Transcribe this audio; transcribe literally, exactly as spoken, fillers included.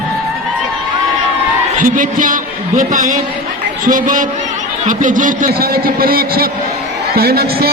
शुभेच्छा देत आहेत. सोबत आपले ज्येष्ठ शाळेचे पर्यवेक्षक तायनाक सर.